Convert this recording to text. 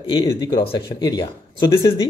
A is the cross section area. So this is the